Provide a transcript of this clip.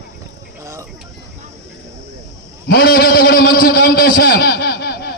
మూడో జత కూడా మంచి కాంపిటీషన్.